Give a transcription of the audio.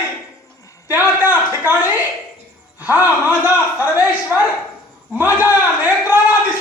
त्या त्या ठिकाणी हा माझा सर्वेश्वर माझ्या या नेत्राला.